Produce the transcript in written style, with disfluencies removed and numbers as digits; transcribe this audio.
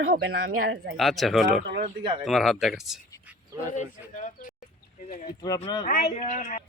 হবে না, আমি আর যাই। আচ্ছা হলো, তোমার হাত দেখাচ্ছে। আপনার।